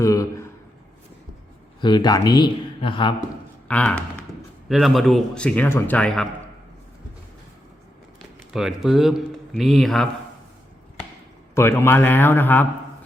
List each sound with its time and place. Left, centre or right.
0.0 s a sound: centre
1.8 s speech: centre
3.7 s a man's voice: centre
8.5 s a man's voice: centre
11.5 s speech: centre